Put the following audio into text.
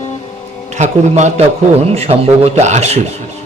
ঠাকুরমা তখন সম্ভবত 80।